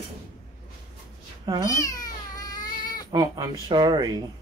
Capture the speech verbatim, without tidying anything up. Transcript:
Huh? Oh, I'm sorry.